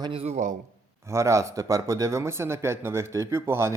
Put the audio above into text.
Організував. Гаразд, тепер подивимося на 5 нових типів поганих.